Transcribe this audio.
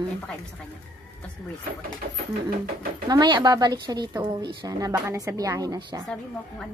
Yan, pakain mo sa kanya. Tapos sibuyas na puti. Mamaya babalik siya dito, uwi siya. Na baka nasa biyahe na siya. Sabi mo kung ano.